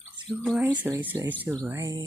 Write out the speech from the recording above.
สวยสวยสวยสวย